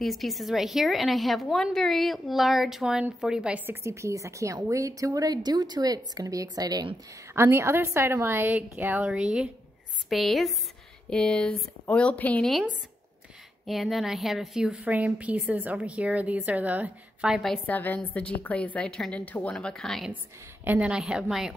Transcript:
These pieces right here, and I have one very large one, 40 by 60 piece. I can't wait to what I do to it. It's gonna be exciting. On the other side of my gallery space is oil paintings. And then I have a few frame pieces over here. These are the 5x7s, the giclees that I turned into one of a kinds. And then I have my